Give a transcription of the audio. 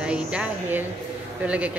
Dahil lalagay.